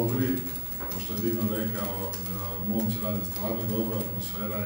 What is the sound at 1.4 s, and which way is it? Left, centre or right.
A man's voice, centre.